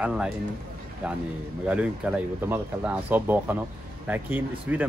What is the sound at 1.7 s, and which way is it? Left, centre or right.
A man's voice, centre.